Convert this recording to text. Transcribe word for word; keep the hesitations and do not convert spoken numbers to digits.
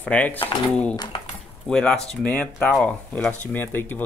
Flex, o, o elastimento, tá, ó. O elastimento aí que você